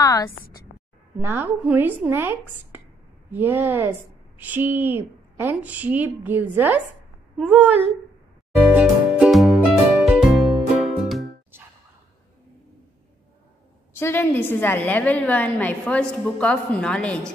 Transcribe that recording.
Now who is next? Yes, sheep. And sheep gives us wool. Children, this is our level 1, my first book of knowledge.